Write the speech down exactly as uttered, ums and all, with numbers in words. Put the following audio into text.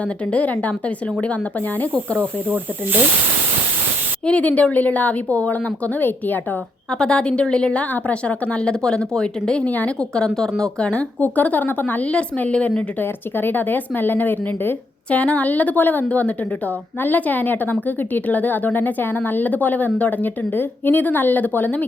വന്നിട്ടുണ്ട്. രണ്ടാമത്തെ വിസിലും കൂടി വന്നപ്പോൾ ഞാൻ കുക്കർ ഓഫ് ചെയ്ത് കൊടുത്തിട്ടുണ്ട്. ഇനി ഇതിന്റെ ഉള്ളിലുള്ള ആവി പോവോളം നമുക്കൊന്ന് വെയിറ്റ് ചെയ്യാം കേട്ടോ. അപ്പോൾ അത് അതിന്റെ ഉള്ളിലുള്ള ആ പ്രഷറൊക്കെ നല്ലതുപോലെ ഒന്ന് പോയിട്ടുണ്ട്. ഇനി ഞാൻ കുക്കർ ഒന്ന് തുറന്ന് നോക്കുകയാണ്. കുക്കർ തുറന്നപ്പോൾ നല്ലൊരു സ്മെല്ല് വരുന്നുണ്ട് കേട്ടോ. ഇറച്ചിക്കറിയുടെ അതേ സ്മെല്ല് തന്നെ വരുന്നുണ്ട്. ചേന നല്ലതുപോലെ വെന്ത് വന്നിട്ടുണ്ട് കേട്ടോ. നല്ല ചേനയാട്ടോ നമുക്ക് കിട്ടിയിട്ടുള്ളത്. അതുകൊണ്ട് തന്നെ ചേന നല്ലതുപോലെ വെന്തുടഞ്ഞിട്ടുണ്ട്. ഇനി ഇത് നല്ലതുപോലെ ഒന്ന്.